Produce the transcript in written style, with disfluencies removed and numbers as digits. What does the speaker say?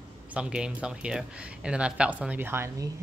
Some game, some here, and then I felt something behind me.